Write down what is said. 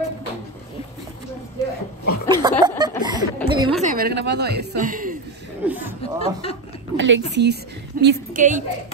Debimos de haber grabado eso. Alexis, Miss Kate.